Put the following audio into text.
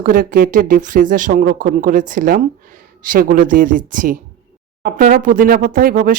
করে কেটে ডিপ ফ্রিজে সংরক্ষণ করেছিলাম, সেগুলো দিয়ে দিচ্ছি। আপনারা পুদিনা পাতা এভাবে